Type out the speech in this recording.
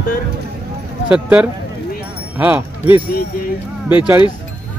70, हां, 20 42.